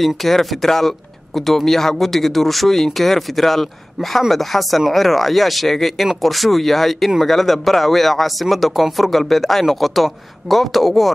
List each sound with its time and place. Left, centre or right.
0.0 s speech: centre